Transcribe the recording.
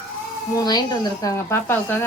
3 வாங்கிட்டு வந்திருக்காங்க பாப்பாவுக்காக.